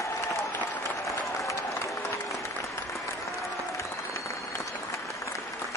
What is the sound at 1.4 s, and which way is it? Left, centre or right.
Applause, left.